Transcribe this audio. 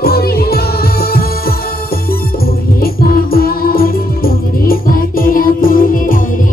ओहे पहाड़ डोंगरी पतरा फूल।